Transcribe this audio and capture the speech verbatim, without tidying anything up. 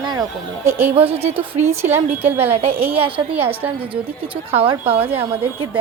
রকমের। এই বছর যেহেতু ফ্রি ছিলাম বিকেলবেলাটা, এই আশাতেই আসলাম যে যদি কিছু খাবার পাওয়া যায় আমাদেরকে।